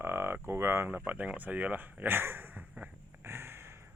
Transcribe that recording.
Korang dapat tengok saya lah.